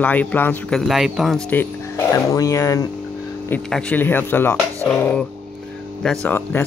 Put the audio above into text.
Live plants, because live plants take ammonia and it actually helps a lot. So that's all.